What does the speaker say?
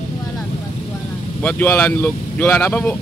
Buat jualan. Buat jualan lu. Jualan apa, Bu?